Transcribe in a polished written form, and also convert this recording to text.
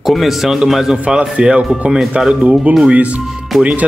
Começando mais um Fala Fiel com o comentário do Hugo Luiz. Corinthians.